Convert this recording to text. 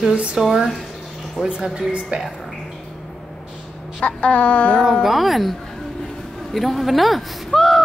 To the store. The boys have to use the bathroom. Uh-oh. They're all gone. You don't have enough.